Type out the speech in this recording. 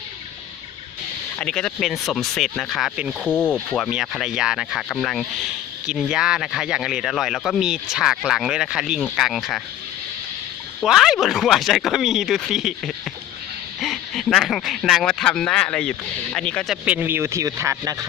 อันนี้ก็จะเป็นสมเสร็จนะคะ เป็นคู่ผัวเมียภรรยานะคะกำลัง กินหญ้านะคะ อย่างอร่อยอร่อย แล้วก็มีฉากหลังด้วยนะคะ ลิงกังค่ะ ว้ายบนหัวฉันก็มีดูสิ นางมาทำหน้าอะไรอยู่ อันนี้ก็จะเป็นวิวทิวทัศน์นะคะ